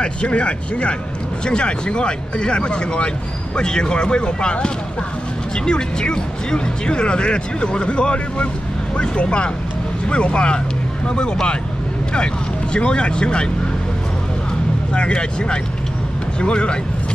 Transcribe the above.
来，一千来，一千来，一千来，1000块来，啊，一千买1000块来，买1000块来，买500，一两一两一两一两就偌济啦，一两就50几块，你买500，是买500啦，买500，来，1000块来，1000来，来起来，1000来，1000块了来。